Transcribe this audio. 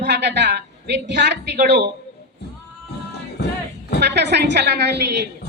ವಿಭಾಗದ ವಿದ್ಯಾರ್ಥಿಗಳು ಪಥಸಂಚಲನದಲ್ಲಿ.